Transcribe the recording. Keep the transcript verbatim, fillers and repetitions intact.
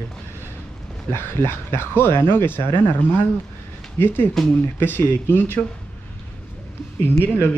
La, la, la joda, ¿no? Que se habrán armado. Y este es como una especie de quincho. Y miren lo que